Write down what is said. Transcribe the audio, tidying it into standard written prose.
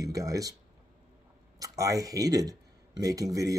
You guys. I hated making videos.